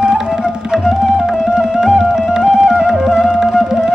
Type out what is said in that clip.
(no speech)